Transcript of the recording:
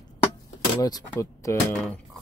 Let's put the